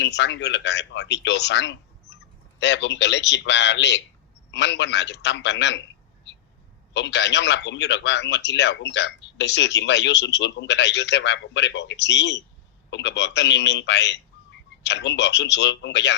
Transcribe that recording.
ฟังอยู่ แล้วก็ให้พ่อพี่โจฟัง แต่ผมก็เลยคิดว่าเลขมันบ่น่าจะต่ำปานนั้น ผมก็ยอมรับผมอยู่ดอกว่างวดที่แล้วผมก็ได้ซื้อถิ่มไว้อยู่ 00 ผมก็ได้อยู่ แต่ว่าผมบ่ได้บอกเอฟซี ผมก็บอกแต่ 11 ไป คันผมบอก 00 ผมก็ย้าน